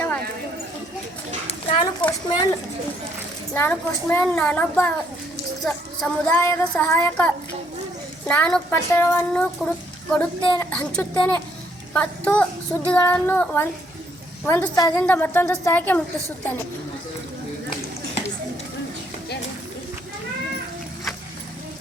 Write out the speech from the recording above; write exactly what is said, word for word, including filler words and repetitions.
ನಾನು ಪೋಸ್ಟ್ಮ್ಯಾನ್ ನಾನು ಪೋಸ್ಟ್ಮ್ಯಾನ್ ನಾನೊಬ್ಬ ಸ- ಸಮುದಾಯದ ಸಹಾಯಕ. ನಾನು ಪತ್ರವನ್ನು ಕೊಡು ಕೊಡುತ್ತೇನೆ, ಹಂಚುತ್ತೇನೆ ಮತ್ತು ಸುದ್ದಿಗಳನ್ನು ಒಂದು ಒಂದು ಸ್ಥಳದಿಂದ ಮತ್ತೊಂದು ಸ್ಥಳಕ್ಕೆ ಮುಟ್ಟಿಸುತ್ತೇನೆ.